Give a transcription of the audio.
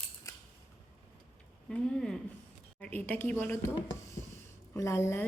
আর এটা কি বলো তো, লাল লাল।